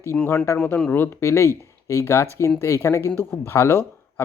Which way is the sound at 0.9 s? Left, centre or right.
Left.